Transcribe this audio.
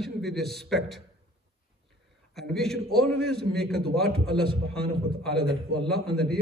With respect. And we should always make a dua to Allah subhanahu wa ta'ala that, oh Allah, on the day